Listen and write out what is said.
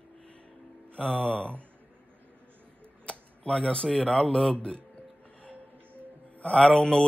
Like I said, I loved it. I don't know.